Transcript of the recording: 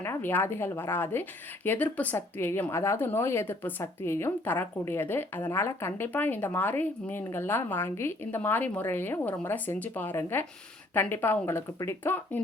வியாதிகள் வராது. எதிர்ப்பு சக்தியையும், அதாவது நோய் எதிர்ப்பு சக்தியையும் தரக்கூடியது. அதனால் கண்டிப்பாக இந்த மாதிரி மீன்கள்லாம் வாங்கி இந்த மாதிரி முறையையும் ஒரு முறை செஞ்சு பாருங்கள். கண்டிப்பாக உங்களுக்கு பிடிக்கும்.